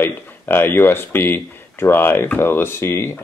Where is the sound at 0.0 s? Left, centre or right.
Left.